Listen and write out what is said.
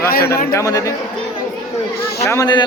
काय म्हणते ते? काय म्हणते?